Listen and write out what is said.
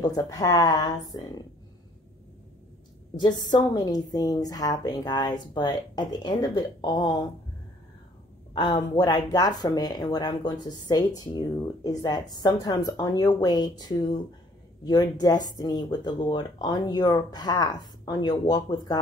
To pass, and just so many things happen, guys. But at the end of it all, what I got from it and what I'm going to say to you is that sometimes on your way to your destiny with the Lord, on your path, on your walk with God,